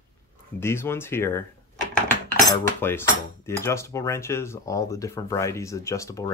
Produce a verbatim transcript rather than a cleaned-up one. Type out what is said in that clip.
These ones here are replaceable. The adjustable wrenches, all the different varieties of adjustable